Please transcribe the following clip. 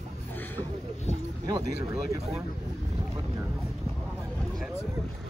You know what these are really good for? Putting your headset.